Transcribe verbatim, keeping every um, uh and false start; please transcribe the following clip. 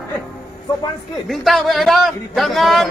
Sopan sikit. Minta beradab, jangan.